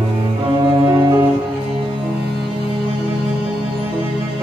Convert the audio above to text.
(no speech)